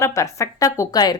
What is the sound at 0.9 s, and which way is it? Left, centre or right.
Speech, left.